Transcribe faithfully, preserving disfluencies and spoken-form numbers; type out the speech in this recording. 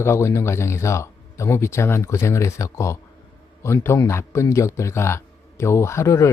가고 있는 과정에서 너무 비참한 고생을 했었고 온통 나쁜 기억들과 겨우 하루를.